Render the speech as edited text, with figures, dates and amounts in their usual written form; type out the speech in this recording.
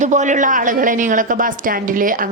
ഇതുപോലുള്ള ആളുകളെ നിങ്ങളൊക്കെ ബസ് സ്റ്റാൻഡിൽ